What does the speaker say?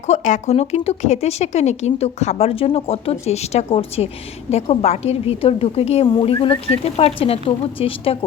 দেখো এখনও কিন্তু খেতে শেখেনি, কিন্তু খাবার জন্য কত চেষ্টা করছে। দেখো বাটির ভিতর ঢুকে গিয়ে মুড়িগুলো খেতে পারছে না, তবু চেষ্টা।